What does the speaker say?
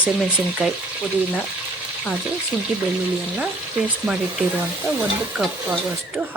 ಹಸಿಮೆಣಸಿನ್ಕಾಯಿ, ಪುದೀನ, ಹಾಗೆ ಶುಂಠಿ ಬೆಳ್ಳುಳ್ಳಿಯನ್ನು ಪೇಸ್ಟ್ ಮಾಡಿಟ್ಟಿರುವಂಥ 1 ಕಪ್ ಆಗುವಷ್ಟು.